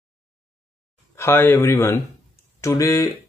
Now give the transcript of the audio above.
Hi everyone, today